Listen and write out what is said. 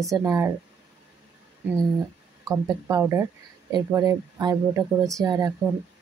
আর compact powder. এরপরে আইব্রোটা করেছি। আর এখন।